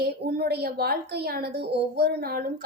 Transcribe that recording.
உன்னுடைய வாழ்க்கையானது ஒவ்வொரு நாளும்.